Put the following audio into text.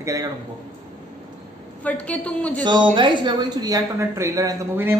करेगा तुमको। फटके तुम मुझे। So guys, we are going to react on a trailer and the movie name.